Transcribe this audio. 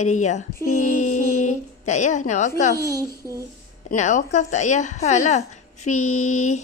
Ada ya. Fi. Tak payah nak wakaf. Nak wakaf tak payah. Ha lah. Fi.